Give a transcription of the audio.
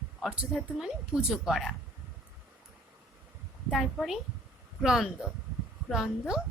অর্চ ধাতু মানে পুজো করা। তারপরে ক্রন্দ, ক্রন্দ।